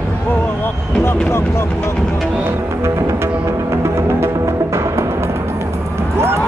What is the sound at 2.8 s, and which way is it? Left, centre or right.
Music, right.